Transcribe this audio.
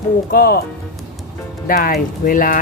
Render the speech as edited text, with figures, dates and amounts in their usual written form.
ปูก็ได้เวลา